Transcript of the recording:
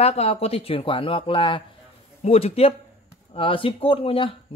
Bác có thể chuyển khoản hoặc là mua trực tiếp, ship code nhá.